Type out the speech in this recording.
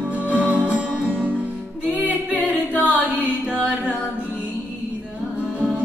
Despierta, guitarra mía.